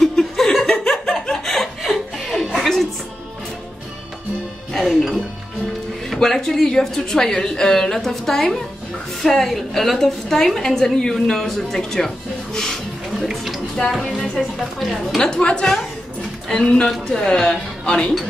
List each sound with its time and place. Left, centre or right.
0.0 s chuckle: centre
2.6 s music: centre
4.7 s music: centre
6.0 s a woman's voice: centre
12.5 s a sound: centre
13.3 s speech: centre
14.0 s a woman's voice: centre